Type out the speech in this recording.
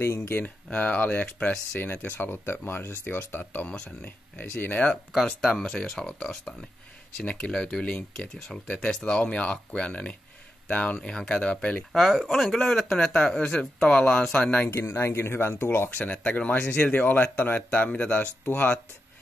Linkin AliExpressiin, että jos haluatte mahdollisesti ostaa tommosen, niin ei siinä. Ja kans tämmösen, jos haluatte ostaa, niin sinnekin löytyy linkki, että jos haluatte testata omia akkujanne, niin tää on ihan kätevä peli. Olen kyllä yllättynyt, että se tavallaan sain näinkin hyvän tuloksen, että kyllä mä olisin silti olettanut, että mitä tää olisi 1000.